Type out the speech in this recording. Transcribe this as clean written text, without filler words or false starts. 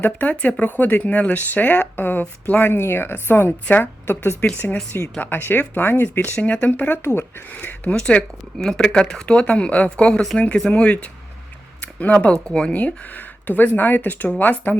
Адаптація проходить не лише в плані сонця, тобто збільшення світла, а ще й в плані збільшення температур. Тому що, як, наприклад, хто там, в кого рослинки зимують на балконі, то ви знаєте, що у вас там